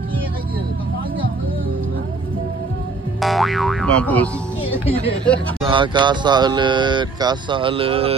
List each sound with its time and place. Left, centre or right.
3.2 s speech: centre
5.7 s speech: centre